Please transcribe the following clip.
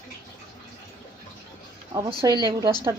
অবশ্যই লেবু রসটা।